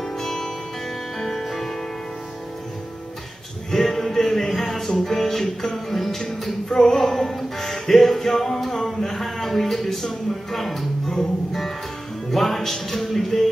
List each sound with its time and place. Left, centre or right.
0.0 s music: centre
3.7 s music: centre